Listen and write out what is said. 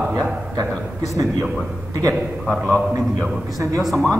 या कैटल, किसने दिया हुआ है? ठीक है, हरलॉक ने दिया हुआ। किसने दिया? समान।